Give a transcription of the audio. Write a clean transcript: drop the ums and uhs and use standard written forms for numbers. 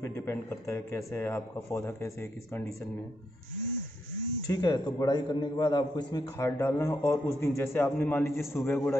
पे डिपेंड करता है कैसे है आपका पौधा, कैसे है, किस कंडीशन में है, ठीक है। तो गुड़ाई करने के बाद आपको इसमें खाद डालना है और उस दिन जैसे आपने मान लीजिए सुबह गुड़ाई।